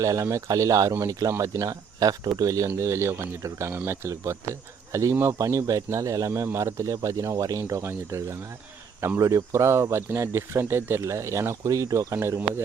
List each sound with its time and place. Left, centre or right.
0.0 s speech: right
2.6 s speech: right
7.6 s speech: right